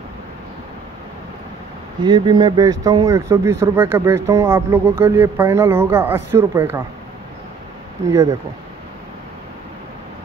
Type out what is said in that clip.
ये भी मैं बेचता हूँ 120 रुपये का बेचता हूँ, आप लोगों के लिए फाइनल होगा 80 रुपये का। ये देखो।